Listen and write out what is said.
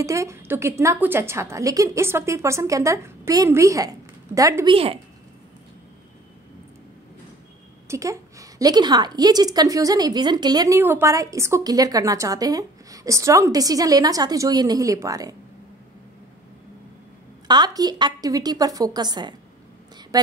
थे तो कितना कुछ अच्छा था, लेकिन इस वक्त इस पर्सन के अंदर पेन भी है, दर्द भी है, ठीक है। लेकिन हाँ, ये चीज कंफ्यूजन है, विजन क्लियर नहीं हो पा रहा है, इसको क्लियर करना चाहते हैं, स्ट्रांग डिसीजन लेना चाहते हैं जो ये नहीं ले पा रहे। आपकी एक्टिविटी पर फोकस है।